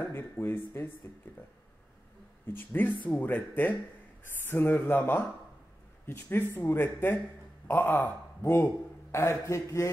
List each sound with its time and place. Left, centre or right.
0.0 s speech: left
2.4 s a man's voice: left